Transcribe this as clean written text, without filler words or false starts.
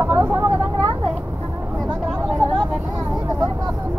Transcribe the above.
Son los que están grandes. Que están grandes los zapatos, sí, que son pedazos.